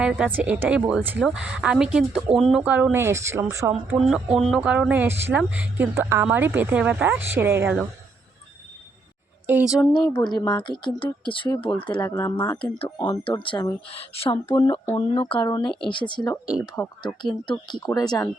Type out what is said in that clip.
মায়ের কাছে এটাই বলছিল, আমি কিন্তু অন্য কারণে এসেছিলাম, সম্পূর্ণ অন্য কারণে এসেছিলাম, কিন্তু আমারই পেটের ব্যথা সেরে গেল। এই জন্যেই বলি মাকে কিন্তু কিছুই বলতে লাগলাম, মা কিন্তু অন্তর্যামী, সম্পূর্ণ অন্য কারণে এসেছিল এই ভক্ত, কিন্তু কি করে জানতো।